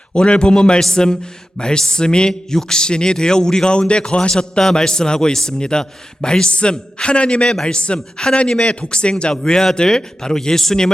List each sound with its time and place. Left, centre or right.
0.1 s speech: left